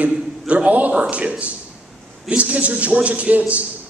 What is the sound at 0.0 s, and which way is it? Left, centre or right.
A man's voice, right.